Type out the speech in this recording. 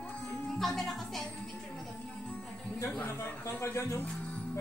Yung camera kasi, yung picture mo doon. Yung Hindi, nakakang ka dyan, no?